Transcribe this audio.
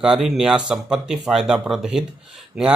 न्यास संपत्ति फायदा प्रदहित न्यास।